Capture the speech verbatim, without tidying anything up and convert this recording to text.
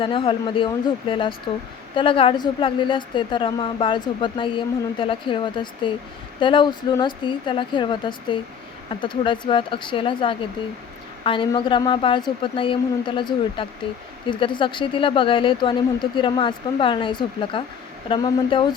हॉलमध्ये येऊन झोपलेला असतो. त्याला गाढ झोप लागलेली असते. तर रमा बाळ झोपत नाही आहे म्हणून त्याला खेळवत असते. त्याला उचलूनच ती त्याला खेळवत असते. आता थोड्याच वेळात अक्षयला जाग येते आणि मग रमा बाळ झोपत नाही आहे म्हणून त्याला झोळीत टाकते. तितक्यातच अक्षय तिला बघायला येतो आणि म्हणतो की रमा, आज पण बाळ नाही झोपलं का? रमा म्हणते, अहो.